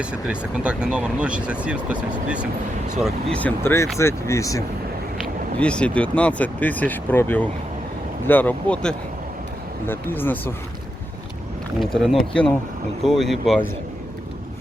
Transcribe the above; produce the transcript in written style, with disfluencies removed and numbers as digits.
10 300. Контактний номер 067 178 48 38. 219 тисяч пробігу. Для роботи, для бізнесу. От Renault Kangoo у довгій базі.